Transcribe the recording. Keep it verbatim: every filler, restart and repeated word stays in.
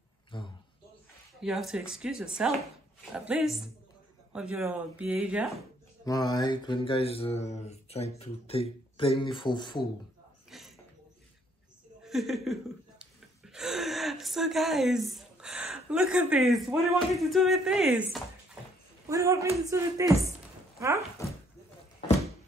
No. You have to excuse yourself, at least, of your behavior. No, I hate when guys uh, trying to take play me for fool. So guys, look at this. What do you want me to do with this? What do you want me to do with this? Huh?